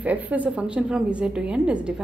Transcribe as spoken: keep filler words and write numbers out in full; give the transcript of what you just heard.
If f is a function from Z to N is defined.